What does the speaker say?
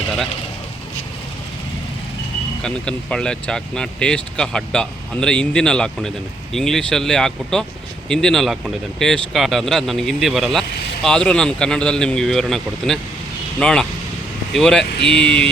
ಇದ್ದಾರೆ. ಕನಕನಪಾಳ್ಯ ಚಾಕ್ನ ಟೇಸ್ಟ್ ಕಾ ಅಡ್ಡ ಅಂದರೆ ಹಿಂದಿನಲ್ಲಿ ಹಾಕ್ಕೊಂಡಿದ್ದೇನೆ. ಇಂಗ್ಲೀಷಲ್ಲಿ ಹಾಕ್ಬಿಟ್ಟು ಹಿಂದಿನಲ್ಲಿ ಹಾಕ್ಕೊಂಡಿದ್ದೇನೆ. ಟೇಸ್ಟ್ ಕಾ ಅಡ್ಡ ಅಂದರೆ ಅದು ನನಗೆ ಹಿಂದಿ ಬರಲ್ಲ, ಆದರೂ ನಾನು ಕನ್ನಡದಲ್ಲಿ ನಿಮಗೆ ವಿವರಣೆ ಕೊಡ್ತೀನಿ. ನೋಡೋಣ, ಇವರೇ ಈ.